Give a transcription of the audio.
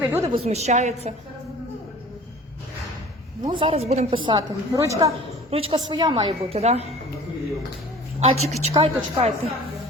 Люди возмущаються. Ну, зараз будемо писати. Ручка своя має бути, так? Да? А, чекайте, чекайте.